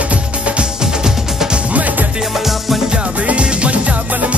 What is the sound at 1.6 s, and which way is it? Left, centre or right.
Music, right.